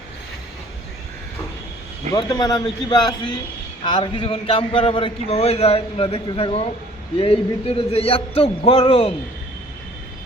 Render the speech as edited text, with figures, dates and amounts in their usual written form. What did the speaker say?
বর্তমানে আমি কিবা আছি, আর কিছুক্ষণ কাম করার পরে কিবা হয়ে যায় তোমরা দেখতে থাকো। এই ভিতরে যে এত গরম।